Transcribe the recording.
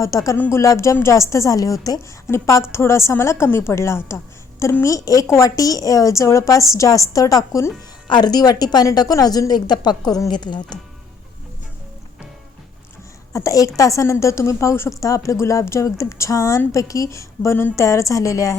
होता, कारण गुलाबजाम जास्त झाले होते आणि पाक थोडासा मला कमी पडला होता. तर मी एक वाटी जवळपास जास्त टाकून अर्धी वाटी पाणी टाकून अजून एकदा पाक करून घेतला होता. आता एक तासानंतर तुम्ही पाहू शकता आपले गुलाबजाम एकदम छानपैकी बनून तयार झालेले आहे.